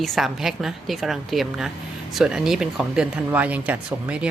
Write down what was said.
อีก3แพ็คนะที่กำลังเตรียมนะ ส่วนอันนี้เป็นของเดือนธันวายังจัดส่งไม่เรียบ